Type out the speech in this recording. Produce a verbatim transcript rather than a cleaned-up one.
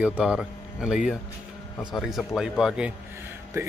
اتار لئی آ آ ساری سپلائی پا کے۔ تے۔